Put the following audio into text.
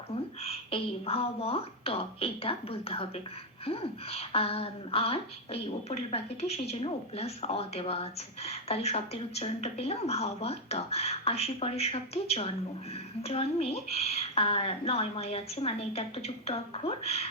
এই ভ ব ত এইটা বলতে হবে। আর এই ওপরের ব্র্যাকেটে সেই জন্য ও প্লাস অ দেওয়া আছে। তাহলে শব্দের উচ্চারণটা পেলাম ভবত। আসি পরের শব্দে জন্ম। জন্মে নয়ময় আছে, মানে এটা একটা যুক্ত অক্ষর।